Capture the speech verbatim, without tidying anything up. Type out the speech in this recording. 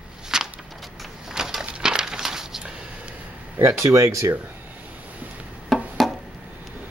I got two eggs here.